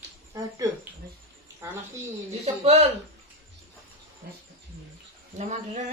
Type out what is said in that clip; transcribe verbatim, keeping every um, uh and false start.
Aduh. Panas ini. Disebel. Wes. Nama.